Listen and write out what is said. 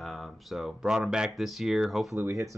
So brought him back this year. Hopefully we hit some.